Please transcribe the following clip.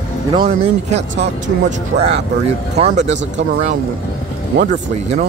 You know what I mean? You can't talk too much crap or your karma doesn't come around wonderfully. You know